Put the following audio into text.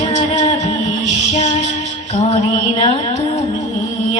যারা বিশ্বাস করে না তুমি।